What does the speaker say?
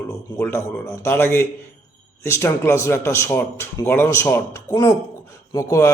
হলো, গোলটা হলো না। তার আগে লিস্টন কোলাসোর একটা শট, গড়ানো শট, কোনো।